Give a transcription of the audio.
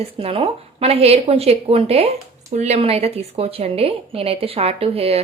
చేస్తున్నాను. మన హెయిర్ కొంచెం ఎక్కువ ఉంటే ఫుల్ లెమన్ అయితే తీసుకోవచ్చండి. నేనైతే షార్ట్.